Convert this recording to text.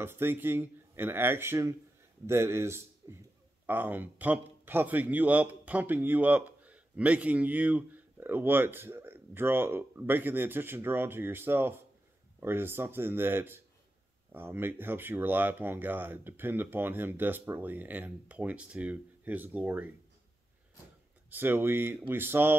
Of thinking and action that is puffing you up, pumping you up, making you making the attention drawn to yourself, or is it something that helps you rely upon God, depend upon Him desperately, and points to His glory? So we saw